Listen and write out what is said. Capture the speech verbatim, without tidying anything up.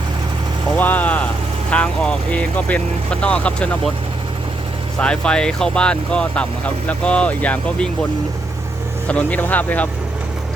เพราะว่าทางออกเองก็เป็นบ้านนอกครับชนบท สายไฟเข้าบ้านก็ต่ำครับ แล้วก็อีกอย่างก็วิ่งบน ถนนมิตรภาพด้วยครับ